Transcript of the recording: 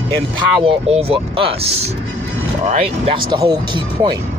In power over us. All right? That's the whole key point.